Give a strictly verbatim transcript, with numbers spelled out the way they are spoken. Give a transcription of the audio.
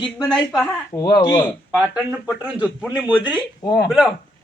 ગીત બનાવીશ પાહા. ઓવે, ઓવે. કી પાટણ નું પટણ, જોધપુરની મોજરી. ઓ. પેલો.